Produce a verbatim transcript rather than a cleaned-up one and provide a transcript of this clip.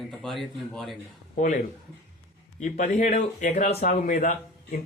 ఇంత భారీ ఎత్తున మేము పోలేం. పోలేరు. ఈ పదిహేడు ఎకరాల సాగు మీద ఇంత.